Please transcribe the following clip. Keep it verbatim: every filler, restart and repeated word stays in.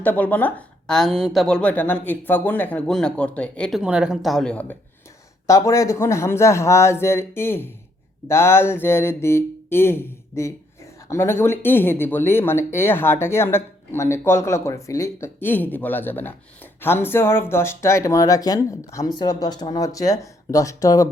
বলবো না, আংতা বলবো। এটার নাম ইকফা গুণ, এখানে গুণনা করতে হয়, এইটুকু মনে রাখেন তাহলেই হবে। তারপরে দেখুন হামজা হাজের ইহ, দাল জের দি, ইহ দি। আমরা অনেকে বলি ইহ দি বলি, মানে এই হাটাকে আমরা মানে কলকলা করে ফেলি, তো ইহ দি বলা যাবে না। হামসের হরফ দশটা, এটা মনে রাখেন। হামসের হরফ দশটা মানে হচ্ছে দশটা হরফ।